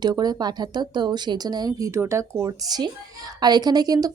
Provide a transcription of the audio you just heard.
করে পাঠাতো, তো সেই জন্য আমি ভিডিওটা করছি। আর এখানে কিন্তু।